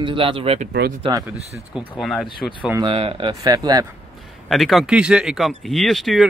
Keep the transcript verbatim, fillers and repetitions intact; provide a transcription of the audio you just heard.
Laten we rapid prototypen, dus het komt gewoon uit een soort van uh, Fab Lab. En ik kan kiezen, ik kan hier sturen.